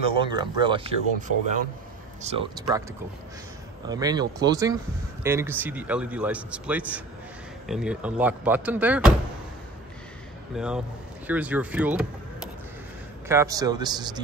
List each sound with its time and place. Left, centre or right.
0.2 s speech: centre
3.8 s a man's voice: centre
10.5 s a man's voice: centre
13.3 s speech: centre